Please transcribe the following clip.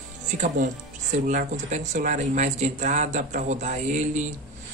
Fica bom. Celular, quando você pega um celular aí mais de entrada para rodar ele.